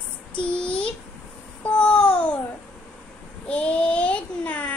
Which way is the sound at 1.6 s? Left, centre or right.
Centre.